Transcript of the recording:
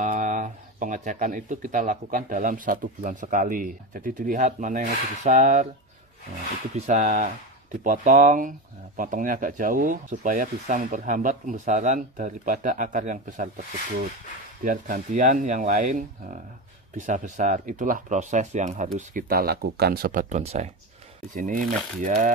Pengecekan itu kita lakukan dalam 1 bulan sekali. Jadi dilihat mana yang lebih besar, nah, itu bisa dipotong, nah, potongnya agak jauh supaya bisa memperhambat pembesaran daripada akar yang besar tersebut, biar gantian yang lain bisa besar. Itulah proses yang harus kita lakukan Sobat Bonsai. Di sini media.